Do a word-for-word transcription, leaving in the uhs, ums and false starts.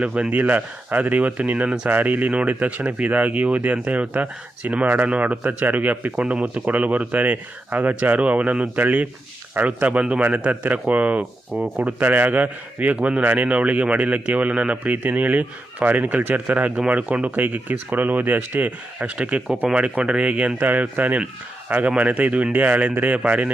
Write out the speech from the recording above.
ಬಂದಿಲ್ಲ, ಆದರೆ ಇವತ್ತು ನಿನ್ನನ್ನು ಸಾರೀಲಿ ನೋಡಿದ ತಕ್ಷಣ ಫಿದಾ ಆಗಿ ಹೋದೆ ಅಂತ ಹೇಳುತ್ತಾ ಸಿನಿಮಾ ಹಾಡನ್ನು ಹಾಡುತ್ತಾ ಚಾರುಗೆ ಅಪ್ಪಿಕೊಂಡು ಮುತ್ತು ಕೊಡಲು ಬರುತ್ತಾನೆ. ಆಗ ಚಾರು ಅವನನ್ನು ತಳ್ಳಿ ಅಳುತ್ತಾ ಬಂದು ಮಾನ್ಯತಾ ಹತ್ತಿರ ಕೊಡುತ್ತಾಳೆ. ಆಗ ವಿವೇಕ್ ಬಂದು, ನಾನೇನು ಅವಳಿಗೆ ಮಾಡಿಲ್ಲ, ಕೇವಲ ನನ್ನ ಪ್ರೀತಿಯನ್ನು ಹೇಳಿ ಫಾರಿನ್ ಕಲ್ಚರ್ ಥರ ಹಗ್ ಮಾಡಿಕೊಂಡು ಕೈಗೆ ಕಿಸ್ ಕೊಡಲು ಹೋದೆ ಅಷ್ಟೇ, ಅಷ್ಟಕ್ಕೆ ಕೋಪ ಮಾಡಿಕೊಂಡರೆ ಹೇಗೆ ಅಂತ ಹೇಳ್ತಾನೆ. ಆಗ ಮಾನ್ಯತಾ, ಇದು ಇಂಡಿಯಾ ಹಳೆಂದರೆ ಫಾರಿನ್.